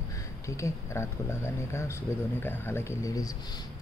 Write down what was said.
ठीक है। रात को लगाने का, सुबह धोने का। हालांकि लेडीज़।